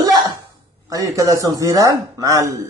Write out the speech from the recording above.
لا قليل كذا سنفيران مع.